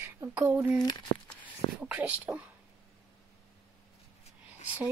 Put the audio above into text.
A golden crystal. So.